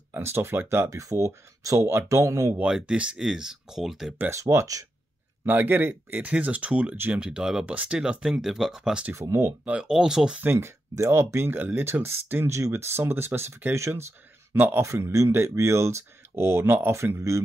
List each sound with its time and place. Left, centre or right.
0.1 s speech: right
0.8 s speech: right
2.6 s speech: centre
4.3 s speech: right
5.4 s speech: right; by 9.1 s centre
9.1 s speech: right
9.7 s speech: centre
10.4 s speech: right
13.7 s speech: right
14.5 s speech: right
14.8 s speech: right
16.9 s speech: right